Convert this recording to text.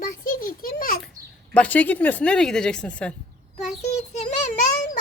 Bahçeye gitmez. Bahçeye gitmiyorsun. Nereye gideceksin sen? Bahçeye gitmem ben.